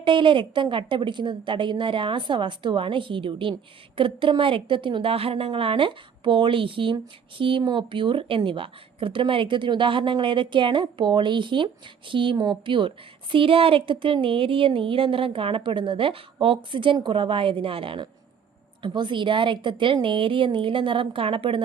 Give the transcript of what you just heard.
രക്തം കട്ട പിടിക്കുന്നത് തടയുന്ന രാസവസ്തുവാണ് ഹിരുഡിൻ. കൃത്രിമ രക്തത്തിന് ഉദാഹരണങ്ങളാണ് പോളിഹീം, ഹീമോപ്യൂർ എന്നിവ. കൃത്രിമ രക്തത്തിന് ഉദാഹരണങ്ങൾ ഏതൊക്കെയാണ്? പോളിഹീം, ഹീമോപ്യൂർ. സിരാരക്തത്തിൽ നേരിയ നീലനിറം കാണപ്പെടുന്നത് ഓക്സിജൻ കുറവായതിനാലാണ്. അപ്പോൾ സിരാരക്തത്തിൽ നേരിയ നീലനിറം കാണപ്പെടുന്നത്